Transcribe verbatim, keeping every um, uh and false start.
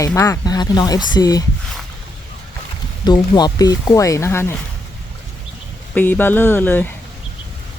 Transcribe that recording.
มากนะคะ พี่น้อง FC ดูหัวปลีกล้วยนะคะเนี่ย ปลีเบ้อเร่อเลย